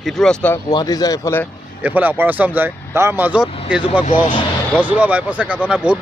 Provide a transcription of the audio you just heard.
সিটো ৰাস্তা গুৱাহাটী যায়, এফালে আপাৰ আছাম যায়, তাৰ মাজত এইজোপা গছজোপা বাইপাছে কাটা নাই বহুত।